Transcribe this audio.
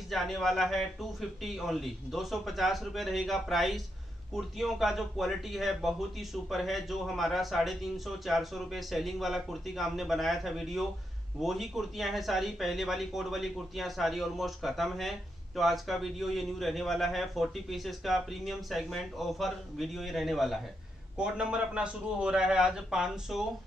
जाने वाला है 250 ओनली, 250 रुपये रहेगा प्राइस। कुर्तियों का जो क्वालिटी है बहुत ही सुपर है। जो हमारा 350-400 रुपये सेलिंग वाला कुर्ती का हमने बनाया था वीडियो, वो ही कुर्तियां हैं सारी। पहले वाली कोड वाली कुर्तियां सारी ऑलमोस्ट खत्म हैं। तो आज का वीडियो ये न्यू रहने वाला है। 40 पीसेस का premium segment offer video ये रहने वाला है। कोड नंबर अपना शुरू हो रहा है आज 500।